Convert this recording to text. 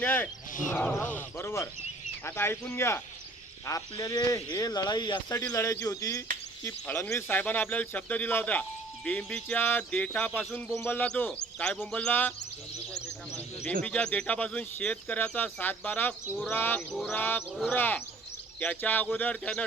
न्याय बरोबर. आता ऐकून घ्या, आपल्याला हे लढाई यासाठी लढायची होती की फडणवीस साहेबांना आपल्याला शब्द दिला होता, बेंबीच्या देठापासून बोंबलला तो. काय बोंबलला? बेंबीच्या देठापासून शेतकऱ्याचा सातबारा कोरा कोरा कोरा. त्याच्या अगोदर त्यानं.